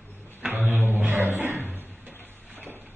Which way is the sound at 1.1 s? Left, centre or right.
Right.